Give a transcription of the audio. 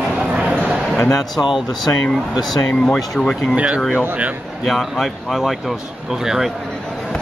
And that's all the same moisture wicking material. Yeah. Yeah, I like those. Those are great.